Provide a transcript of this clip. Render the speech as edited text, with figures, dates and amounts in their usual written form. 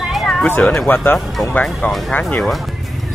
Vú sữa này qua Tết cũng bán còn khá nhiều á.